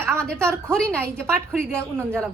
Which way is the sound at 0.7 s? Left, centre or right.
Centre.